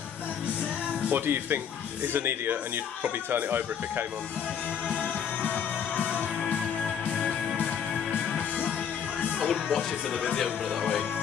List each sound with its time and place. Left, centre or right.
1.1 s speech: right
5.4 s music: left
9.5 s speech: centre